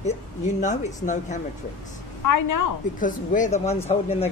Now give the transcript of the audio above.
You know it's no camera tricks. I know. Because we're the ones holding the